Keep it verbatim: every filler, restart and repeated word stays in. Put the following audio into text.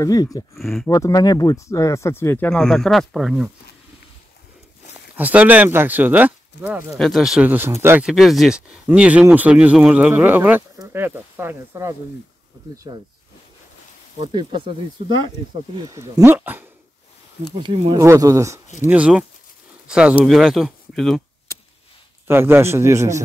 Видите? Mm. Вот на ней будет э, соцветие, она mm. так раз прогнется. Оставляем так все, да? Да, да. Это все, это все. Так, теперь здесь. Ниже мусор внизу можно убрать. Это, Саня, сразу видит, отличается. Вот ты посмотри сюда и смотри сюда. Ну, ну после вот, вот, вот, внизу. Сразу убирай ту беду. Так, дальше движемся.